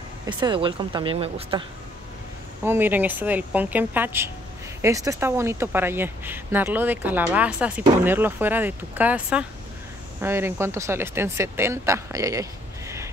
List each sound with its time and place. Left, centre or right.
0.3 s speech: centre
2.6 s speech: centre